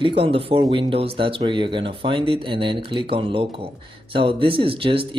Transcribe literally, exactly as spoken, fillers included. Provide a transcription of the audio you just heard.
Click on the four windows, that's where you're gonna find it, and then click on local. So this is just